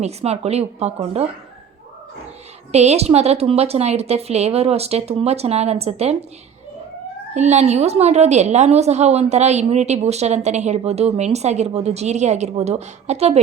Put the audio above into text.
Mix ಮಾಡ್ಕೊಳ್ಳಿ ಉಪ್ಪು ಹಾಕ್ಕೊಂಡು. ಟೇಸ್ಟ್ ಮಾತ್ರ ತುಂಬ ಚೆನ್ನಾಗಿರುತ್ತೆ, ಫ್ಲೇವರು ಅಷ್ಟೇ ತುಂಬ ಚೆನ್ನಾಗಿ ಅನಿಸುತ್ತೆ. ಇಲ್ಲಿ ನಾನು ಯೂಸ್ ಮಾಡಿರೋದು ಎಲ್ಲನೂ ಸಹ ಒಂಥರ ಇಮ್ಯುನಿಟಿ ಬೂಸ್ಟರ್ ಅಂತಲೇ ಹೇಳ್ಬೋದು. ಮೆಣಸಾಗಿರ್ಬೋದು, ಜೀರಿಗೆ ಆಗಿರ್ಬೋದು ಅಥವಾ.